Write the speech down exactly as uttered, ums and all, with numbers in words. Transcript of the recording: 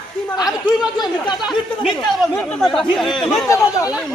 আমি তুই বলছিস মিথ্যা কথা, মিথ্যা কথা, মিথ্যা কথা।